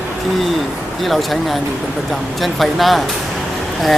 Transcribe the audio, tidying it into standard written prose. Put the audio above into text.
ที่เราใช้งานอยู่เป็นประจำ เช่นไฟหน้า แอ